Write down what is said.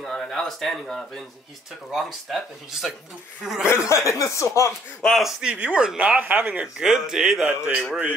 On it. I was standing on it, but then he took a wrong step and he just like went right in the swamp. Wow, Steve, you were not having a good day that day, were you?